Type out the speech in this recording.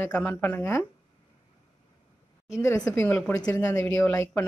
Comment பண்ணுங்கள். இந்த recipe உங்களுக்கு பிடிச்சிருந்தா அந்த வீடியோவை லைக் பண்ணுங்கள்.